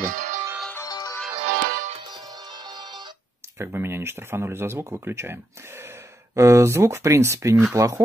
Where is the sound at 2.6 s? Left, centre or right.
Right.